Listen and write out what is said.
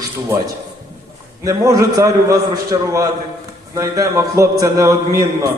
Куштувати. Не можу, царю, вас розчарувати. Знайдемо хлопця неодмінно.